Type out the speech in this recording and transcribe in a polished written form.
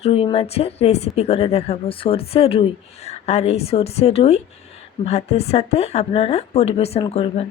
রুই মাছের রেসিপি করে দেখাবো, সর্ষে রুই। আর এই সর্ষে রুই ভাতের সাথে আপনারা পরিবেশন করবেন।